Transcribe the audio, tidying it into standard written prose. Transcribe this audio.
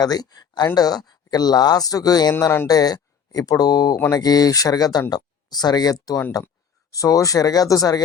అది. అండ్ ఇక లాస్ట్కు ఏందనంటే ఇప్పుడు మనకి షరగత్ అంటాం, సరిగెత్తు అంటాం. సో షరగత్తు.